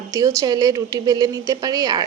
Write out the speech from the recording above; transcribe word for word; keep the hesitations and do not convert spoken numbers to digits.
দিয়েও চাইলে রুটি বেলে নিতে পারি। আর।